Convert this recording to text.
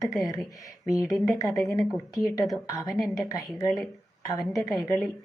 കയറി. വീടിന്റെ കതകിന് കുറ്റിയിട്ടതും അവൻ അവന്റെ കൈകളിൽ.